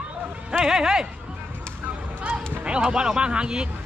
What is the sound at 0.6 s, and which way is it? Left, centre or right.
Speech, centre.